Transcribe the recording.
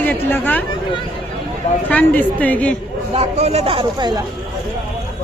घेतलं का? छान दिसतंय, घे. दाखवलं 10 रुपयाला.